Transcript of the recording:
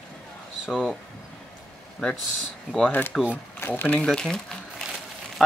So let's go ahead to opening the thing.